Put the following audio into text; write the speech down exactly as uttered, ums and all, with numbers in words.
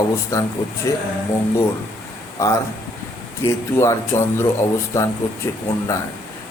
অবস্থান করছে মঙ্গল, আর কেতু আর চন্দ্র অবস্থান করছে কন্যায়।